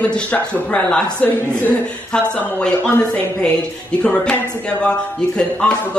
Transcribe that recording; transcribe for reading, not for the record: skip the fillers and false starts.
Even distracts your prayer life. So you need to have someone where you're on the same page, you can repent together, you can ask for